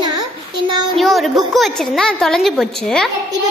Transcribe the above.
இவன் ஒரு புக்கு வச்சிருந்தான், அது தொலைஞ்சு போச்சு.